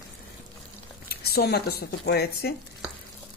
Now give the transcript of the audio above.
σώματος, θα το πω έτσι.